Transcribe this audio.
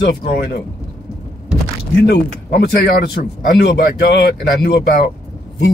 Growing up. You knew, I'm gonna tell y'all the truth. I knew about God and I knew about voodoo.